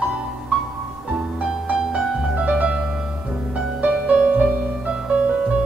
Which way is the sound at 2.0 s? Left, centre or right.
Centre.